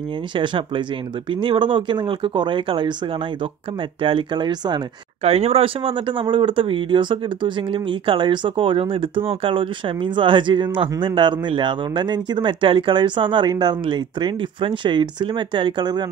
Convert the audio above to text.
കഴിഞ്ഞതിന് ശേഷം അപ്ലൈ ചെയ്യുന്നത്. പിന്നെ ഇവിടെ നോക്കിയാൽ നിങ്ങൾക്ക് കുറേ കളേഴ്സ് കാണാം. ഇതൊക്കെ മെറ്റാലിക് കളേഴ്സാണ്. കഴിഞ്ഞ പ്രാവശ്യം വന്നിട്ട് നമ്മൾ ഇവിടുത്തെ വീഡിയോസൊക്കെ എടുത്തു വെച്ചെങ്കിലും ഈ കളേഴ്സൊക്കെ ഓരോന്ന് എടുത്ത് നോക്കാനുള്ള ഒരു ക്ഷമയും സാഹചര്യം ഒന്നും അന്നുണ്ടായിരുന്നില്ല. അതുകൊണ്ട് തന്നെ എനിക്കിത് മെറ്റാലിക് കളേഴ്സാണെന്ന് അറിയണ്ടായിരുന്നില്ല. ഇത്രയും ഡിഫറെൻറ്റ് ഷെയ്ഡ്സിൽ മെറ്റാലിക് കളർ.